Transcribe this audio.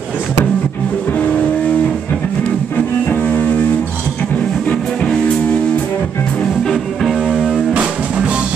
(no speech)